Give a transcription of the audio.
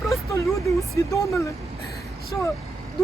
Просто люди усвідомили, що.